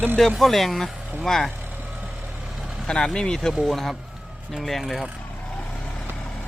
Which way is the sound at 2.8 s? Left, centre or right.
Left.